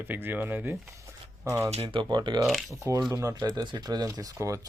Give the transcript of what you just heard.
Cefixime అనేది. దీంతో పాటుగా కోల్డ్ ఉన్నట్లయితే సిట్రజన్ తీసుకోవచ్చు.